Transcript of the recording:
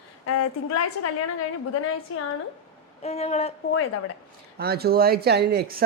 തിങ്കളാഴ്ച കല്യാണം കഴിഞ്ഞ് ബുധനാഴ്ചയാണ് ഞങ്ങൾ പോയത് അവിടെ. ആ ചൊവ്വാഴ്ച അതിന്.